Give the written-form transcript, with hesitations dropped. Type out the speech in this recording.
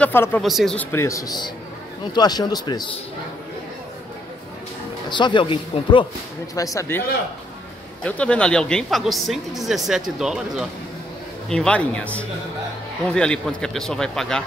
Eu falo pra vocês os preços. Não tô achando os preços. É só ver alguém que comprou, a gente vai saber. Eu tô vendo ali, alguém pagou 117 dólares, ó, em varinhas. Vamos ver ali quanto que a pessoa vai pagar.